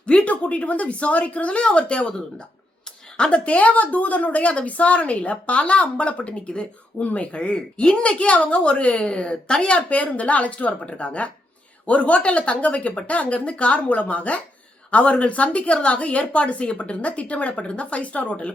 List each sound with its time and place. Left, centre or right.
0.0 s a woman's voice: left
3.2 s a woman's voice: left
7.0 s a woman's voice: left
9.7 s a woman's voice: left